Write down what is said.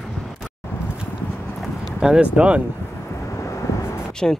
And it's done.